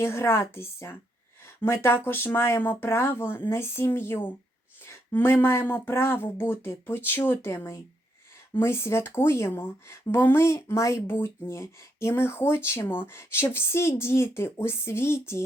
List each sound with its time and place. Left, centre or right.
0.0 s speech: left